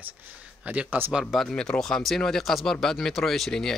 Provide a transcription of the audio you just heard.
هذه قصبه 4 متر و50 وهذه قصبه 4 متر و20. يعني.